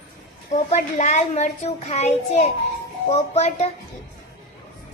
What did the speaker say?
પોપટ લાલ મરચું ખાય છે. પોપટ.